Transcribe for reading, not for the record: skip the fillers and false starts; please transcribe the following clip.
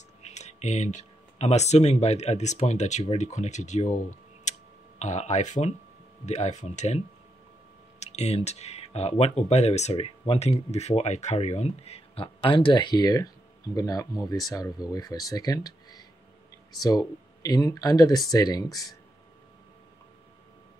And I'm assuming at this point that you've already connected your iPhone, the iPhone 10. And oh, by the way, sorry, one thing before I carry on, under here, I'm gonna move this out of the way for a second. So under the settings,